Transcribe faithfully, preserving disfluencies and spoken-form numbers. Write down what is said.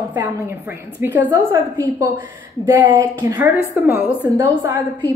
Family and friends, because those are the people that can hurt us the most, and those are the people.